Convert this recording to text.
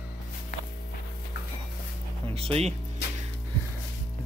And see,